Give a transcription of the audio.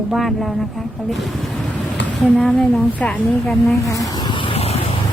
บ้านเรานะคะเขาเรียก ใช้น้ำในหนองสระนี้กันนะคะ